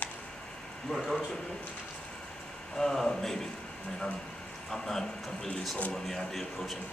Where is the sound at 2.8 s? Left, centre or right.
Centre.